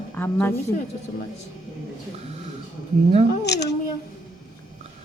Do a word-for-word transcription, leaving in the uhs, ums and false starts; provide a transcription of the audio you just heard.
안 맞지? 좀 있어야죠, 좀 맞지. 안녕? 아우, 열무야.